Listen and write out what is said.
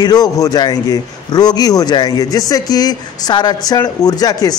निरोग हो जाएंगे, रोगी हो जाएंगे, जिससे कि संरक्षण ऊर्जा के।